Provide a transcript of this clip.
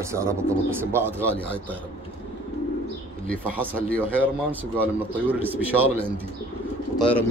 سعرها بالضبط، بس انباعت غالية هاي الطيرة. اللي فحصها ليو هيرمانس وقال من الطيور ال special اللي عندي، وطيره.